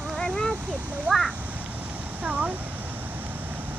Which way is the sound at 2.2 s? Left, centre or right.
Right.